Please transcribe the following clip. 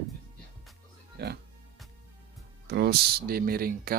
Ya. Terus dimiringkan.